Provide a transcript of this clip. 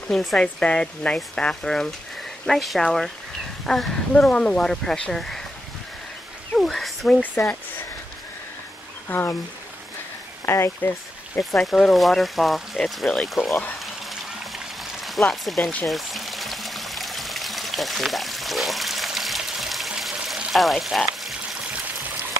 Queen size bed, nice bathroom, nice shower, a little on the water pressure. Ooh, swing sets. I like this. It's like a little waterfall. It's really cool. Lots of benches. Let's see, that's cool. I like that.